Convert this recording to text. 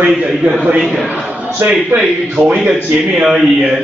一个，一个推一个，所以对于同一个截面而言。